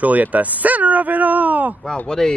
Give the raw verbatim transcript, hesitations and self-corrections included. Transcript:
Really at the center of it all. Wow, what a